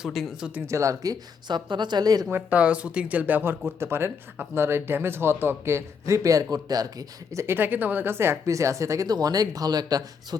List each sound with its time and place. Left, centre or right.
0.0 s speech: centre
0.7 s speech: right
1.5 s a woman's voice: right
2.3 s speech: centre; by 6.8 s right
7.3 s speech: right
9.0 s speech: right